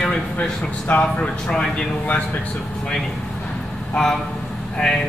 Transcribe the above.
Professional staff who are trained in all aspects of cleaning. And